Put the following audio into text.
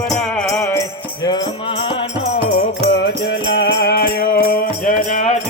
રાય, જમાનો બદલાયો જરા.